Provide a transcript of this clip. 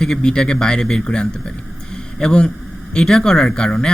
থেকে বিটাকে বাইরে বের করে আনতে পারি। এবং এটা করার কারণে।